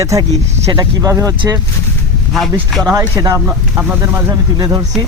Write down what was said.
থাকি, সেটা কিভাবে হচ্ছে হারভেস্ট করা হয় সেটা আপনাদের মাঝে আমি তুলে ধরছি।